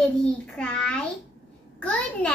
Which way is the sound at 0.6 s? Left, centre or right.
Centre.